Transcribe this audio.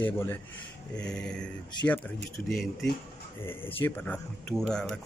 Sia per gli studenti sia per la cultura.